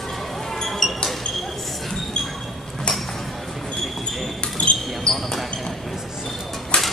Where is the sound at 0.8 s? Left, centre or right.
Centre.